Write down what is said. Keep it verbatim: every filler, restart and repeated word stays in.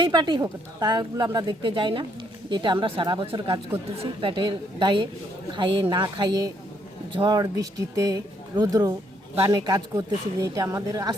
এই পার্টি হোক, তাগুলো আমরা দেখতে যাই না। এটা আমরা সারা বছর কাজ করতেছি পেটের দায়ে, খাইয়ে না খাইয়ে, ঝড় বৃষ্টিতে, রৌদ্র বানে কাজ করতেছি, যে এটা আমাদের।